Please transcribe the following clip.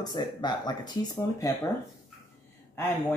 Looks at about like a teaspoon of pepper. I am going